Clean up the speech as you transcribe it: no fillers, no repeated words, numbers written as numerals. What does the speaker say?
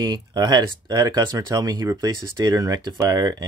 I had a customer tell me he replaced his stator and rectifier.